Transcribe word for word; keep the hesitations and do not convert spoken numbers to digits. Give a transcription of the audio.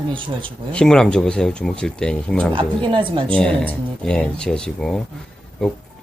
쥐어주고요. 힘을 한번 줘보세요. 주먹 쥘 때 힘을 한번 줘보세요. 좀 아프긴 하지만 쥐어는 예, 집니다. 예, 쥐어지고. 요.